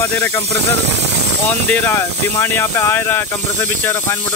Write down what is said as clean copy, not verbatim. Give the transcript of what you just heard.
दे रहा है, compressor on दे रहा है, डिमांड यहाँ पे आ रहा है, कंप्रेसर भी चल रहा है, फैन मोटर।